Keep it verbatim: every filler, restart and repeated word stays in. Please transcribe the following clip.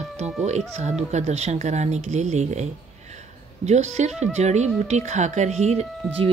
भक्तों को एक साधु का दर्शन कराने के लिए ले गए, जो सिर्फ जड़ी बूटी खाकर ही जीवित।